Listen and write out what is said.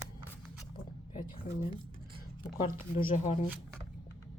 5 хвилин. Ну, карти дуже гарні.